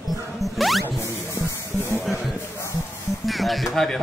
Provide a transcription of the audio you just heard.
哎，别拍别拍。